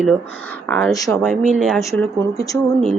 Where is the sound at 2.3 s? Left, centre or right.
Centre.